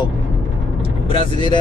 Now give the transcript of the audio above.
O brasileiro